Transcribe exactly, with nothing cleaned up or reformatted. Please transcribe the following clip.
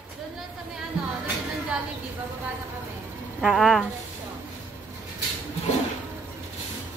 Doon lang sa may ano, likod ng Jollibee, bababa na kami. Ah, ah. Diretso.